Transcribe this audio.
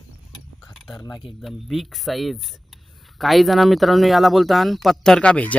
खतरनाक एकदम big size. काही जण मित्रांनो याला बोलतात पत्थर का भेजा.